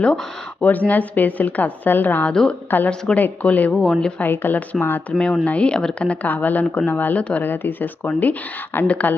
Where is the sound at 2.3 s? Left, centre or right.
Centre.